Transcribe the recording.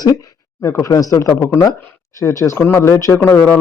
మీ యొక్క ఫ్రెండ్స్ తోటి తప్పకుండా షేర్ చేసుకోండి. మరి లేట్ చేయకుండా వివరాలు.